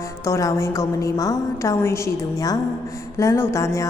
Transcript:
တော်တာဝင်းကုမ္ပဏီမှတာဝန်ရှိသူများလမ်းလုပ်သားများ။